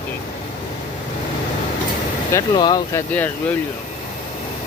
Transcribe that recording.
કેટલો આવશે ગેસ જોઈ લ્યો.